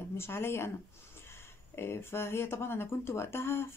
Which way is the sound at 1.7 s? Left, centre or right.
Left.